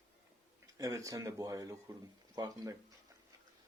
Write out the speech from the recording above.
Evet, sen de bu hayali kurdun. Farkındayım.